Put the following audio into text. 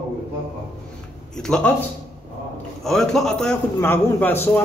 يتلقط؟ آه يتلقط، ياخد معجون بس هو.